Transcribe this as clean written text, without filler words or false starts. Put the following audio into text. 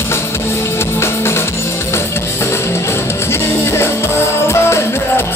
И немало лет.